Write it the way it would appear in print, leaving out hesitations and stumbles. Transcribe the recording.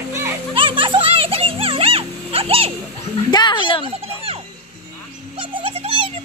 Eh, masuk air telinga lah. Okey. Dah lah. Kau buat macam tu air.